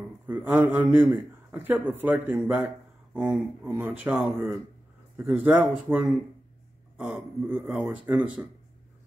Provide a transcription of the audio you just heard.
'Cause I knew me. I kept reflecting back on my childhood because that was when I was innocent.